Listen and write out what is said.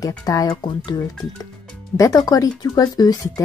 Tájakon töltik. Betakarítjuk az őszi.